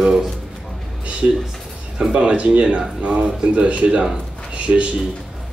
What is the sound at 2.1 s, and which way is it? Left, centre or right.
A man's voice, right.